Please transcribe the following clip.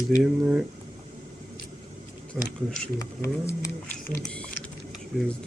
Також неправильно щось. Через.